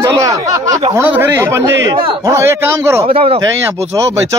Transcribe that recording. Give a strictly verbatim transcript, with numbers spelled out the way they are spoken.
चलो हुणो तो खरी, हुणो एक काम करो, थे यहाँ पूछो भाई।